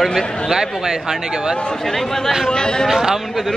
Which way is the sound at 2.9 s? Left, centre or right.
Centre.